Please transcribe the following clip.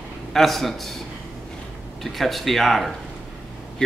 Essence to catch the otter.